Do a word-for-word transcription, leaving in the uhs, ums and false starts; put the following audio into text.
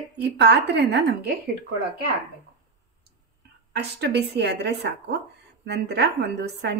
ಈ ಪಾತ್ರೆನ ನಮಗೆ ಹಿಡ್ಕೊಳ್ಳೋಕೆ ಆಗಬೇಕು, ಅಷ್ಟು ಬಿಸಿ ಆದರೆ ಸಾಕು. ನಂತರ ಒಂದು ಸಣ್ಣ.